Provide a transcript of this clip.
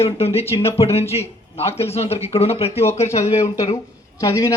ఉంటుంది. చిన్నప్పటి నుంచి నాకు తెలిసినంతవరకు ఇక్కడ ఉన్న ప్రతి ఒక్కరు చదివే ఉంటారు. చదివిన.